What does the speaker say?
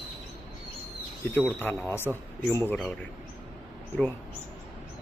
이쪽으로 다 나와서 이거 먹으라 그래. 이리 와.